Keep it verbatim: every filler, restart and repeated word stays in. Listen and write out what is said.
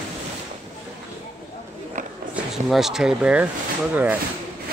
Some nice teddy bear. Look at that.